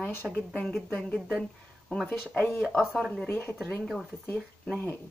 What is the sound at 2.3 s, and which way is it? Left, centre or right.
Speech, left.